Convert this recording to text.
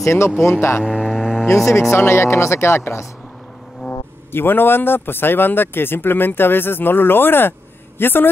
Haciendo punta. Y un Civic Zona ya que no se queda atrás. Y bueno, banda, pues hay banda que simplemente a veces no lo logra. Y eso no